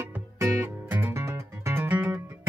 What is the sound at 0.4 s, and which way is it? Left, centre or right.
Music, right.